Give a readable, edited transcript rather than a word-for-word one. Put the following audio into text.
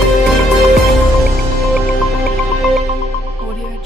Audio.